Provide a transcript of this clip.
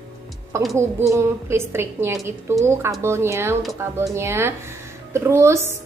Penghubung listriknya gitu, kabelnya, untuk kabelnya. Terus.